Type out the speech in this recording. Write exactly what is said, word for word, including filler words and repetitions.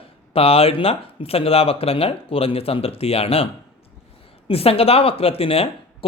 താഴ്ന്ന നിസ്സംഗതാ വക്രങ്ങൾ കുറഞ്ഞ സംതൃപ്തിയാണ്. നിസ്സംഗതാ വക്രത്തിന്.